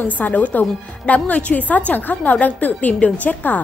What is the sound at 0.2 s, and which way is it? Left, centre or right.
A woman's voice, left.